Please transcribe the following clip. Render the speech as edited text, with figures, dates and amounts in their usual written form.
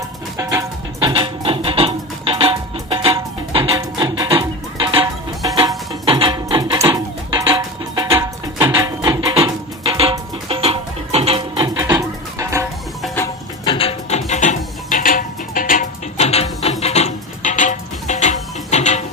(no speech)